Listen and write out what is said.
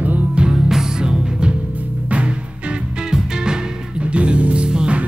Love you so. Indeed it was fun.